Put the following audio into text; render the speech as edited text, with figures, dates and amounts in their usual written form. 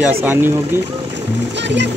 आसानी होगी।